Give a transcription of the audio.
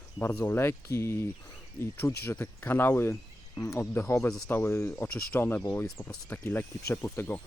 Bardzo lekki i czuć, że te kanały oddechowe zostały oczyszczone, bo jest po prostu taki lekki przepływ tego.